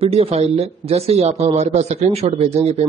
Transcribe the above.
PDF file जैसे ही आप हमारे पास स्क्रीनशॉट भेजेंगे।